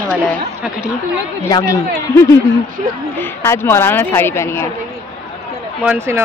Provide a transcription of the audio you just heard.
वाला है व्लॉगिंग। आज मौलाना ने साड़ी पहनी है।